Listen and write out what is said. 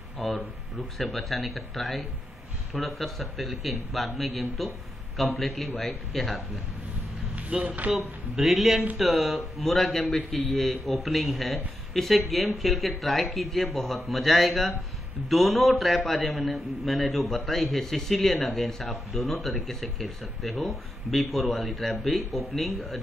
और रुक से बचाने का ट्राई थोड़ा कर सकते हैं, लेकिन बाद में गेम तो कम्प्लीटली वाइट के हाथ में है। दोस्तों ब्रिलियंट मोरा गैम्बिट की ये ओपनिंग है, इसे गेम खेल के ट्राई कीजिए, बहुत मजा आएगा। दोनों ट्रैप आज मैंने जो बताई है सिसिलियन अगेंस्ट, आप दोनों तरीके से खेल सकते हो। B4 वाली ट्रैप भी ओपनिंग।